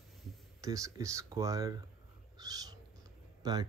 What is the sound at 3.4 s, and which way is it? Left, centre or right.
Speech, centre.